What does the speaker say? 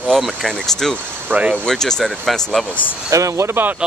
All mechanics do. Right. We're just at advanced levels. And then what about